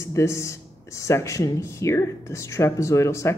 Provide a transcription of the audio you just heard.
This section here, this trapezoidal section.